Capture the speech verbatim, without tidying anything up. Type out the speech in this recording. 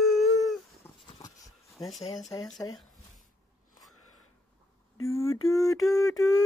Nah, sayang, sayang, sayang. Du du du du.